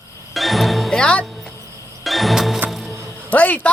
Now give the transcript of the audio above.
ไอ้อาร์ต เฮ้ย